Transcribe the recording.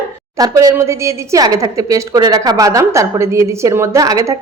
তারপরে এর মধ্যে দিয়ে দিচ্ছি আগে থাকতে পেস্ট করে রাখা বাদাম। তারপরে দিয়ে দিচ্ছি এর মধ্যে আগে থাকতে